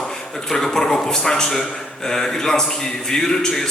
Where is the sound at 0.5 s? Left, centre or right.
Centre.